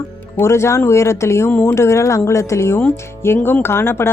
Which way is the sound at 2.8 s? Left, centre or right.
Left.